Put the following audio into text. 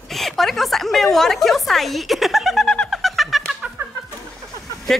Hora que eu saí. Meu, hora que eu saí. Que